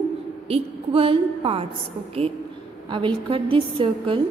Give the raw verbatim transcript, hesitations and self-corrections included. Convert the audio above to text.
equal parts. Okay, I will cut this circle.